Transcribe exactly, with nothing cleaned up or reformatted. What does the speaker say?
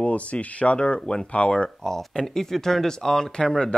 Will see shutter when power off. And if you turn this on, camera